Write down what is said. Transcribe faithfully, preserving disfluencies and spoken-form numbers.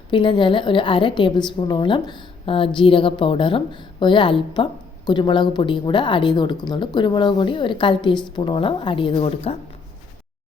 പിന്നെ ഞാൻ ഒരു അര ടേബിൾ സ്പൂണോളം ജീരക പൗഡറും ഒരു അല്പം കുരുമുളക് പൊടിയും കൂടെ ആഡ് ചെയ്ത് കൊടുക്കുന്നുണ്ട്. കുരുമുളക് പൊടി ഒരു കാൽ ടീസ്പൂണോളം ആഡ് ചെയ്ത് കൊടുക്കാം.